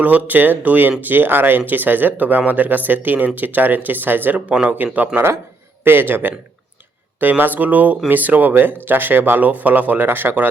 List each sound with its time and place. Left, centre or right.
0.0 s speech: right